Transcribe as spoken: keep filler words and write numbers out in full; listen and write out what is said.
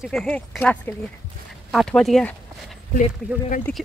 चुके हैं क्लास के लिए, आठ बज गया, लेट भी हो गया। देखिए।